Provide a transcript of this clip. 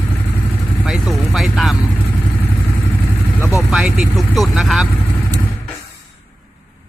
ไฟสูงไฟต่ำ ระบบไฟติดทุกจุดนะครับ